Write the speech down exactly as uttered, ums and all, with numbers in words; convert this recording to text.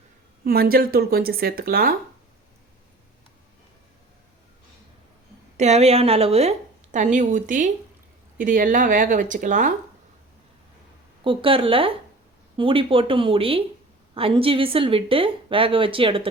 மஞ்சள் தூள் கொஞ்சம் சேர்த்துக்கலாம். தேவையான அளவு தண்ணி ஊற்றி இது எல்லாம் வேக வச்சுக்கலாம். குக்கரில் மூடி போட்டு மூடி அஞ்சு விசில் விட்டு வேக வச்சு எடுத்து.